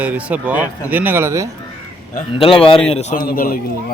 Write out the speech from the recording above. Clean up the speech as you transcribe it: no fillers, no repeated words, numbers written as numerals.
ரிஷபம். இது என்ன கலரு? இதெல்லாம் பாருங்க, ரிஷப் இந்த அளவுக்கு.